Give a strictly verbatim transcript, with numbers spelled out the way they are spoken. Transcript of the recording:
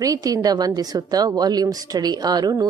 ಪ್ರೀತಿಯಿಂದ ವಂದಿಸುತ್ತಾ volume study ಆರು.